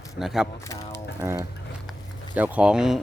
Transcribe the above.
นะครับ เจ้าของ